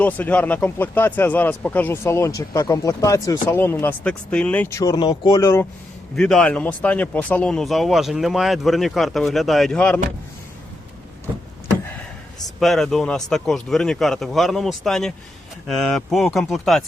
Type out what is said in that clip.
Досить гарна комплектація. Зараз покажу салончик та комплектацію. Салон у нас текстильний, чорного кольору. В ідеальному стані. По салону зауважень немає. Дверні карти виглядають гарно. Спереду у нас також дверні карти в гарному стані. По комплектації.